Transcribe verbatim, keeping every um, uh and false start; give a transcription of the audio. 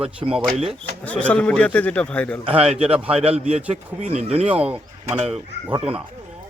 পাচ্ছি মোবাইলে। সোশ্যাল মিডিয়াতে যেটা ভাইরাল। হ্যাঁ, যেটা ভাইরাল দিয়েছে, খুবই নিন্দনীয় মানে ঘটনা।